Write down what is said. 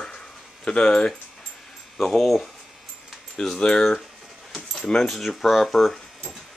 Today, the hole is there, dimensions are proper.